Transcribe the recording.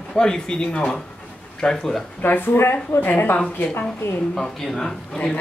What are you feeding now? Dry food? Dry food and pumpkin. Pumpkin. Pumpkin, huh? Okay.